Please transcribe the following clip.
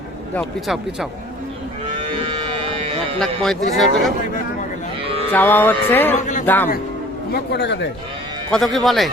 যাও, পিছাও পিছাও। 1,35,000 টাকা চাওয়া হচ্ছে দাম। কত কি বলে?